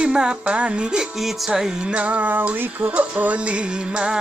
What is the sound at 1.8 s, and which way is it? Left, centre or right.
Music, right.